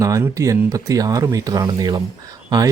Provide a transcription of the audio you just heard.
486 മീറ്ററാണ് നീളം.